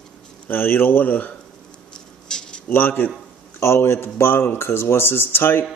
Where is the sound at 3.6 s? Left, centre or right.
Left.